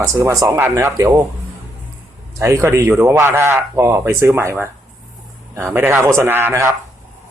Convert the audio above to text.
ซื้อมา2อันนะครับ เดี๋ยว ใช้ก็ดีอยู่เดี๋ยวว่างๆถ้าก็ไปซื้อใหม่มา ไม่ได้ค่าโฆษณานะครับ